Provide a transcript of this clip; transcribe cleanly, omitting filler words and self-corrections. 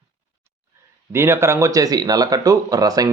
దీని యొక్క రంగు వచ్చేసి నల్లకట్టు రసం.